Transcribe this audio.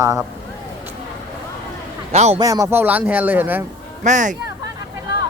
ครับ เอ้าแม่มาเฝ้าร้านแทนเลยเห็นไหมแม่ พากันไปรอ